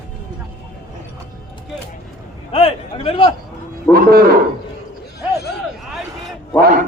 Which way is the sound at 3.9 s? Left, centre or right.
Right.